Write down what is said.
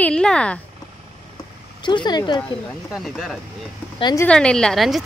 ಇಲ್ಲ, ಚೂರು ಸಹ ನೆಟ್ವರ್ಕ್ ಇಲ್ಲ. ರಂಜಿತ್ ಅಣ್ಣ ಇಲ್ಲ, ರಂಜಿತ್.